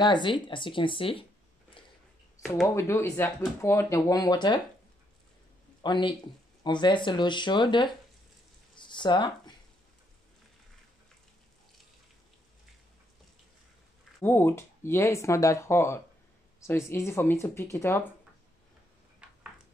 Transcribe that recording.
That's it, as you can see. So what we do is that we pour the warm water on it. On verse l'eau chaude. Ça. Wood, yeah, it's not that hot, so it's easy for me to pick it up.